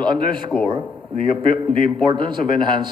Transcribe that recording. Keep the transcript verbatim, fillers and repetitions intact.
Underscore the, the importance of enhancing.